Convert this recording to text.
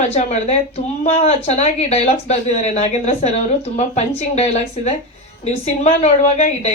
ಮಜಾ ಮಾಡಿದೆ. ತುಂಬಾ ಚೆನ್ನಾಗಿ ಡೈಲಾಗ್ಸ್ ಬರೆದಿದ್ದಾರೆ ನಾಗೇಂದ್ರ ಸರ್ ಅವರು. ತುಂಬಾ ಪಂಚಿಂಗ್ ಡೈಲಾಗ್ಸ್ ಇದೆ. ನೀವು ಸಿನಿಮಾ ನೋಡುವಾಗ ಈ.